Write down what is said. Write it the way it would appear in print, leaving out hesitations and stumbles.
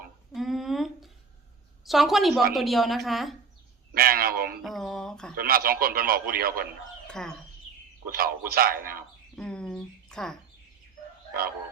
อืมสองคนนี่บอกตัวเดียวนะคะ แม่งครับผม อ๋อค่ะ เพิ่นมาสองคนเพิ่นบอกผู้เดียวเพิ่น ค่ะ ผู้เฒ่าผู้ชายนะครับ อืมค่ะ ครับผม